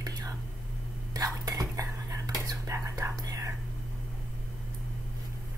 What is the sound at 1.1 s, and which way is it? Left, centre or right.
Whispering, right.